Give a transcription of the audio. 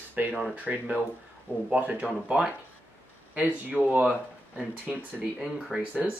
Speed on a treadmill or wattage on a bike. As your intensity increases,